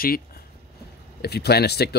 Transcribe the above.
Sheet. If you plan to stick